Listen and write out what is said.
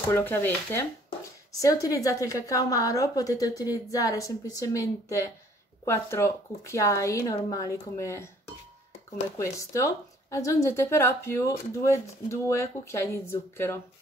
Quello che avete. Se utilizzate il cacao amaro potete utilizzare semplicemente 4 cucchiai normali come questo. Aggiungete però più 2 cucchiai di zucchero.